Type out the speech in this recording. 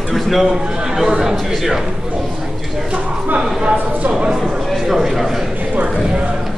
There was no 2-0. 2-0. Come on, let's go. Let's go.